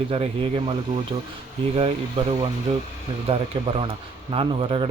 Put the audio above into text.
ಹೇಗೆ ಮಲಗುವುದು? ಈಗ ಇಬ್ಬರೂ ಒಂದು ನಿರ್ಧಾರಕ್ಕೆ ಬರೋಣ. ನಾನು ಹೊರಗಡೆ.